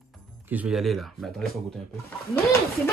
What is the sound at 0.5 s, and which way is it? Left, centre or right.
Speech, centre.